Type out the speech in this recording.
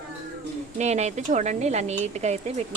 నేనైతే చూడండి ఇలా నీట్గా అయితే వీటిని.